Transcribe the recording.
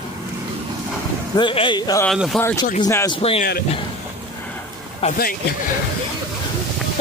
Hey, the fire truck is now spraying at it, I think.